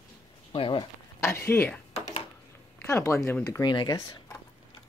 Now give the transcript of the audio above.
Where? Up here. Kind of blends in with the green, I guess.